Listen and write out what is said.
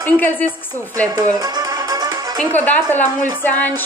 Încălzesc sufletul. Încă o dată, la mulți ani.